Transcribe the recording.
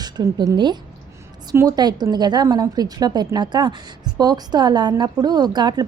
ఉంటుంది, స్మూత్ అవుతుంది కదా మనం ఫ్రిడ్జ్లో పెట్టినాక. స్పోక్స్తో అలా అన్నప్పుడు ఘాట్లు.